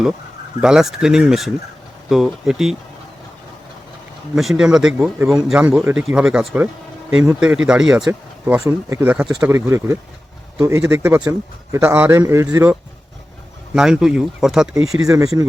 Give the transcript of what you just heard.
হলো ballast cleaning machine. তো এটি মেশিনটি আমরা দেখব এবং জানবো এটি কিভাবে কাজ করে। এই মুহূর্তে এটি দাঁড়িয়ে আছে, তো আসুন একটু দেখার চেষ্টা করি ঘুরে ঘুরে। তো এই যে দেখতে পাচ্ছেন, এটা RM8092U, অর্থাৎ এই সিরিজের মেশিনগুলো।